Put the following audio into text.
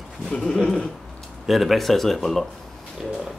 Then the backside also have a lot. Yeah.